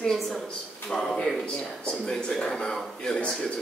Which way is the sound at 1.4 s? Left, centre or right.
Left.